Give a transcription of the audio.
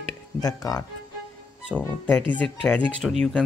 The carp. So that is a tragic story you can.